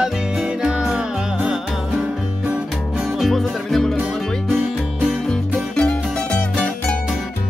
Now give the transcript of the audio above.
Dina. Alfonso, terminémoslo con algo ahí.